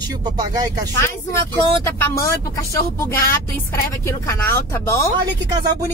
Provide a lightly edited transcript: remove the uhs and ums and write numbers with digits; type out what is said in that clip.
Papagaio, cachorro. Faz uma conta pra mãe, pro cachorro, pro gato. Inscreve aqui no canal, tá bom? Olha que casal bonitinho.